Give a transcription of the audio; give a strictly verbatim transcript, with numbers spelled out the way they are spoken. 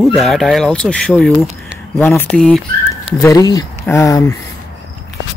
That, I'll also show you one of the very um,